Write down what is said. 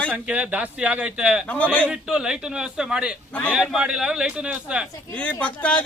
ಸಂಖ್ಯೆ ಜಾಸ್ತಿ ಆಗೈತೆ. ದಯವಿಟ್ಟು ಲೈಟ್ ವ್ಯವಸ್ಥೆ ಮಾಡಿ. ಏನ್ ಮಾಡಿಲ್ಲ ಅಂದ್ರೆ ಲೈಟ್ ವ್ಯವಸ್ಥೆ. ಈ ಭಕ್ತಾದಿ.